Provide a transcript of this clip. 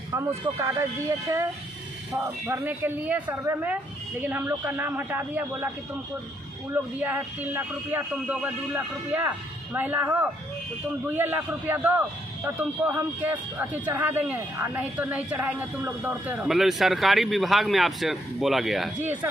हम उसको कागज़ दिए थे भरने के लिए सर्वे में, लेकिन हम लोग का नाम हटा दिया। बोला कि तुमको वो लोग दिया है 3 लाख रुपया, तुम दोगे 2 लाख रुपया, महिला हो तो तुम 2 लाख रुपया दो तो तुमको हम केस अथी चढ़ा देंगे, और नहीं तो नहीं चढ़ाएंगे, तुम लोग दौड़ते रहो। मतलब सरकारी विभाग में आपसे बोला गया है? जी सर।